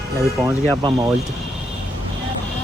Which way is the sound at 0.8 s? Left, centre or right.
Centre.